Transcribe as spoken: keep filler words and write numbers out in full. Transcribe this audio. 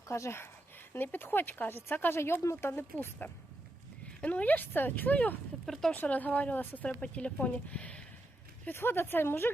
Каже, не підходь, каже, це, каже, йобнута не пусте. Ну, я ж це чую, при тому, що розмовляла з сестрою по телефоні. Підходить цей мужик.